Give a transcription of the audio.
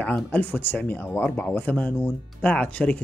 عام 1984 باعت شركة.